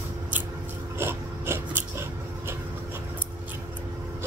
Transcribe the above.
(no speech)